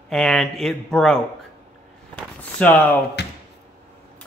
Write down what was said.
And it broke. So